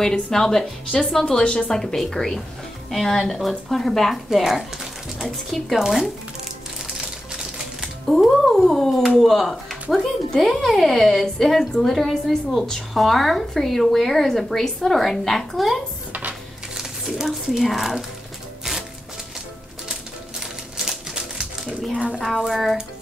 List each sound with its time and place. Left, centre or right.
0.0 s speech: centre
1.4 s a woman's voice: left
1.7 s speech: centre
3.3 s speech: centre
7.0 s music: centre
8.2 s speech: centre
16.1 s a sound: right
16.7 s speech: centre
18.6 s music: centre
19.9 s typewriter: centre
22.5 s speech: centre